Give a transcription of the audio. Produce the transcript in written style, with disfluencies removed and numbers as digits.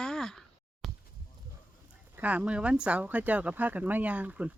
ค่ะ มื้อวันเสาร์เขาเจ้าก็พากันมาย่างพุ้น